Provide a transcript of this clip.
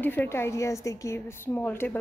Different ideas they give, small table.